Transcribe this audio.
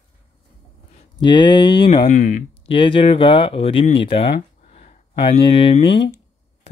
예의는 예절과 의리입니다. 안일미.